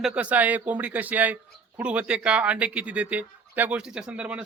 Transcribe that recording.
कसं आहे, कोंबडी कशी आहे, खुडू होते का, अंडे किती देते, त्या गोष्टीच्या संदर्भाने.